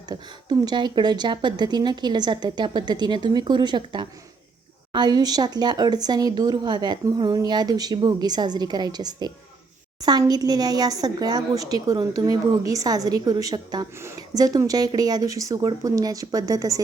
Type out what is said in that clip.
तुमच्या इकडं ज्या पद्धतीनं केलं जातं त्या पद्धतीनं तुम्ही करू शकता. आयुष्यातल्या अडचणी दूर व्हाव्यात म्हणून या दिवशी भोगी साजरी करायची असते. सांगितलेल्या या सगळ्या गोष्टी करून तुम्ही भोगी साजरी करू शकता. जर तुमच्या इकडे या दिवशी सुगड पुजण्याची पद्धत असेल.